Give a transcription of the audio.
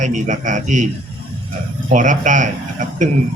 ให้มีราคาที่ พอรับได้นะครับซึ่ง